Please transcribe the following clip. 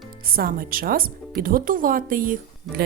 Саме час підготувати їх. Для